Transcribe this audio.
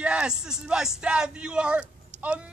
Yes, this is my staff. You are amazing.